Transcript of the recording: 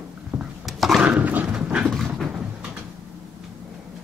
(no speech)